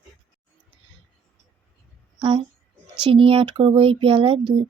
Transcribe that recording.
আর চিনি অ্যাড করবো এই পেয়ালায় 2।